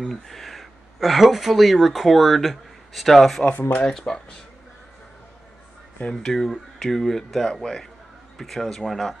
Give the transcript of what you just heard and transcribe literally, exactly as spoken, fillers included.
Hopefully record stuff off of my Xbox and do do it that way, because why not?